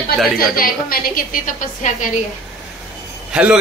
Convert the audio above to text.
दाढ़ी काटूंगा। मैंने कितनी तपस्या करी है। हेलो।